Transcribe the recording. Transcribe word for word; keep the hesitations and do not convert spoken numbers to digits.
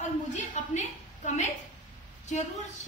और मुझे अपने कमेंट जरूर।